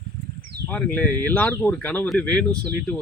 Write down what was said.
பாருங்களேன், எல்லாருக்கும் ஒரு கனவு வேணும்னு சொல்லிட்டு.